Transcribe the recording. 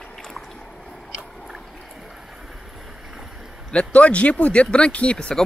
Ela é todinha por dentro, branquinha, pessoal.